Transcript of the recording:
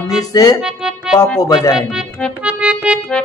नी से प को बजाएंगे।